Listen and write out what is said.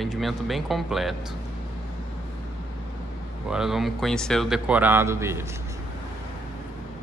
Empreendimento bem completo. Agora vamos conhecer o decorado dele.